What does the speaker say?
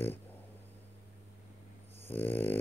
(no speech)